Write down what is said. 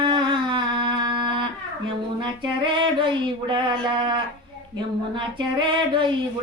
यमुनाच्या रे डोई बुडाला, यमुनाच्या रे डोई.